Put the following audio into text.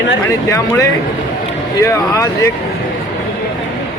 आणि त्यामुळे आज एक.